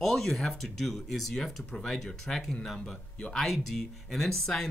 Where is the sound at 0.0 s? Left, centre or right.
Centre.